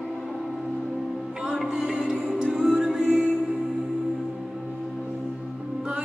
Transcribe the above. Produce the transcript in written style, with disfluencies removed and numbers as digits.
What did you do to me?